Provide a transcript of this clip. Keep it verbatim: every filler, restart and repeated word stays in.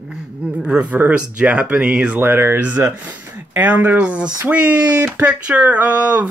reverse Japanese letters. And there's a sweet picture of